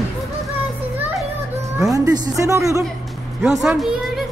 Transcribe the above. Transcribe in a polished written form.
Baba ben sizi arıyordum. Ben de seni arıyordum. Ya sen... Bir yere.